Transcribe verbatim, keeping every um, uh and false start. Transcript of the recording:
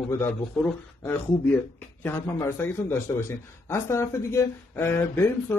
به درد بخور و خوبیه که حتما برای سگتون داشته باشین. از طرف دیگه بریم.